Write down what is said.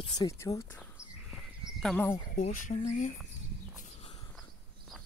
Цветет. Дома ухоженные.